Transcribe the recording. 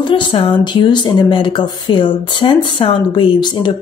Ultrasound used in the medical field sends sound waves into